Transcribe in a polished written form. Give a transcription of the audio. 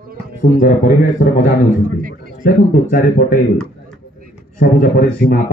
ସୁନ୍ଦର ପରିବେଶର ମଜା ନେଉଛନ୍ତି। ଦେଖନ୍ତୁ, ଚାରିପଟେ ସବୁଜ ପରିସୀମା।